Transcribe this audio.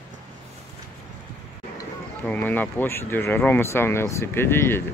Мы на площади уже. Рома сам на велосипеде едет.